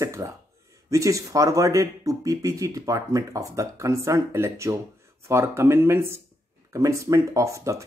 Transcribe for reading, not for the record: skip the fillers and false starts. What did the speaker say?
Which is forwarded to PPG department of the concerned LHO for commencement of the